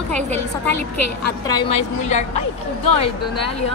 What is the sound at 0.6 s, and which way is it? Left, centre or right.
Speech, right.